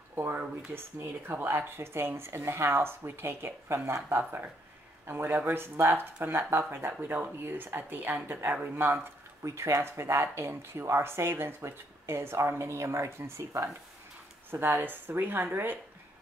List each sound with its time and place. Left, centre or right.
0.1 s a sound: right
0.7 s speech: right
1.5 s speech: right
9.4 s speech: right
14.8 s speech: right